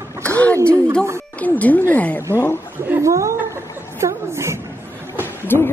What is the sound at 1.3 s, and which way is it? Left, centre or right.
Speech, left.